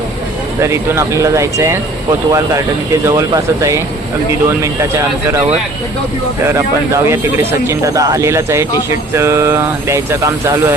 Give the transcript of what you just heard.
तर इथून आपल्याला जायचं आहे कोतवाल गार्डन, इथे जवळपासच आहे, अगदी 2 मिनिटाच्या अंतरावर. तर आपण जाऊया तिकडे. सचिन दादा आलेलाच आहे, टी शर्टचं द्यायचं काम चालू आहे.